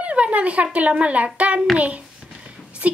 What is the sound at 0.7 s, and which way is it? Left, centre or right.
Speech, right.